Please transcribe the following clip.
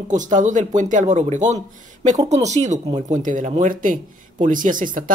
Costado del puente Álvaro Obregón, mejor conocido como el Puente de la Muerte. Policías estatales.